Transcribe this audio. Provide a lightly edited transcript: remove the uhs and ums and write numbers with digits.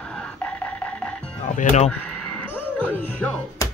That'll be a no. Good show.